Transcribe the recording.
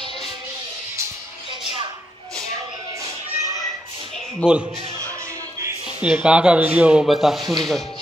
बोल, ये कहाँ का वीडियो वो बता, शुरू कर।